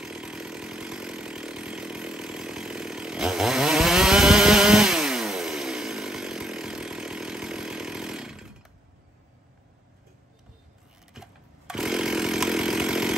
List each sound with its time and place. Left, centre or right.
0.0 s chainsaw: centre
11.1 s chainsaw: centre